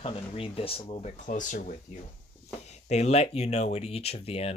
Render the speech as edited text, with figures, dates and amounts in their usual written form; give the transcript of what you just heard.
Come and read this a little bit closer with you. They let you know what each of the